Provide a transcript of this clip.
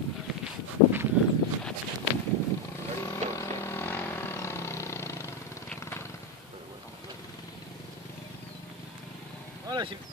Mana si